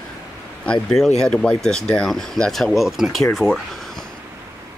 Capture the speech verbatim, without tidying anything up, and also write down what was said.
I barely had to wipe this down. That's how well it's been cared for.